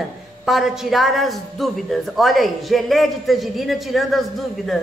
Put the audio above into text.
Para tirar as dúvidas. Olha aí, geleia de tangerina tirando as dúvidas.